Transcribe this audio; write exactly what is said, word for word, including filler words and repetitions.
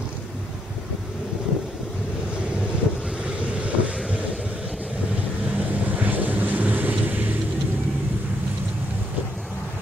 (no speech)